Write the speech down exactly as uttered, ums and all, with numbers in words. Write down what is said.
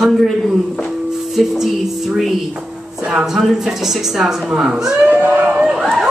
hundred fifty-three thousand, hundred fifty-six thousand miles.